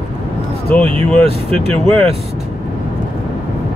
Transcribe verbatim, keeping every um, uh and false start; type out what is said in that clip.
Still U S fifty West.